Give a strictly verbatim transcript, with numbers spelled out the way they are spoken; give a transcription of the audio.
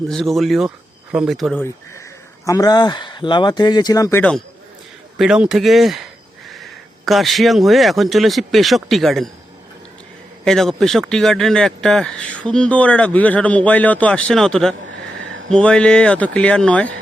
This is Google Leo from Bethuadahari. আমরা lava থেকে গেছিলাম পেডং, পেডং থেকে কার্শিয়াং হয়ে এখন চলে এসেছি পেশক টি গার্ডেন। এই দেখো, পেশক টি গার্ডেনের একটা সুন্দর একটা ভিউ। সেটা মোবাইলে অত আসছে না, অতটা মোবাইলে অত ক্লিয়ার নয়।